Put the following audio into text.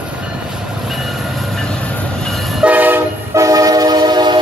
(no speech)